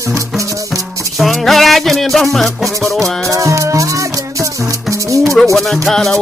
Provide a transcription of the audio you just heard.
Songara jini doma kumburwa. Wuro wana kala.